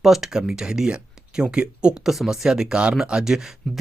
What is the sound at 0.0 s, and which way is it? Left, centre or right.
Speech, centre.